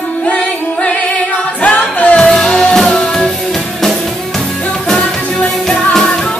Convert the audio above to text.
Ring, ring on the telephone. You cry 'cause you ain't got no.